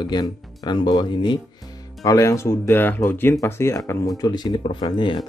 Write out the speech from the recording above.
Bagian kanan bawah ini. Kalau yang sudah login pasti akan muncul di sini profilnya ya.